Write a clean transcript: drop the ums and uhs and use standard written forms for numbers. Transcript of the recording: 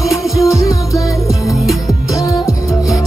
Want you in my bloodline.